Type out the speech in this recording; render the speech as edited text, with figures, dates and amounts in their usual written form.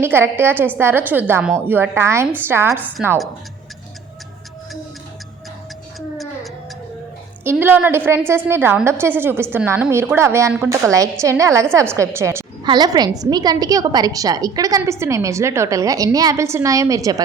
కరెక్ట్గా చేస్తారో చూద్దాము. Your time starts now. ఇందులో ఉన్న డిఫరెన్సెస్ని రౌండప్ చేసి చూపిస్తున్నాను. మీరు కూడా అవే అనుకుంటే ఒక లైక్ చేయండి, అలాగే సబ్స్క్రైబ్ చేయండి. హలో ఫ్రెండ్స్, మీ కంటికి ఒక పరీక్ష. ఇక్కడ కనిపిస్తున్న ఇమేజ్లో టోటల్గా ఎన్ని యాపిల్స్ ఉన్నాయో మీరు చెప్పగలరా?